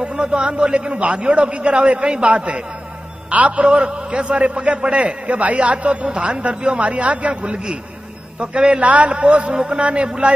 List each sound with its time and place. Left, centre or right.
0.1 s a man's voice: right
3.3 s a man's voice: right
3.8 s a man's voice: right
8.5 s a man's voice: right
8.8 s a man's voice: right
9.1 s a man's voice: right